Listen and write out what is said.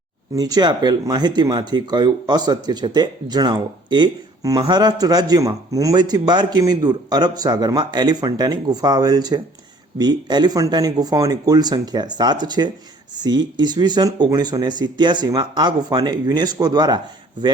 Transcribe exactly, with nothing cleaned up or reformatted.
નીચે આપેલ માહિતીમાંથી કયું અસત્ય છે તે જણાવો. એ મહારાષ્ટ્ર રાજ્યમાં મુંબઈથી બાર કિમી દૂર અરબ સાગરમાં એલિફન્ટાની ગુફા આવેલ છે. બી એલિફન્ટાની ગુફાઓની કુલ સંખ્યા સાત છે. સી ઈસવીસન ઓગણીસો ને સિત્યાસીમાં આ ગુફાને યુનેસ્કો દ્વારા.